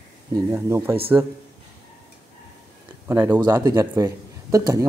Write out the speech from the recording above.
Nhìn nhá, nhôm phay xước. Con này đấu giá từ Nhật về. Tất cả những